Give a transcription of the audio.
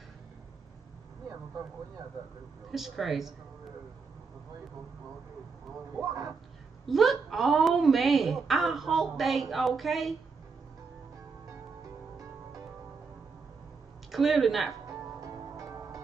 Не, ну там хуйня, да, крюк. That's crazy. Look, oh man. I hope they okay. Clearly not.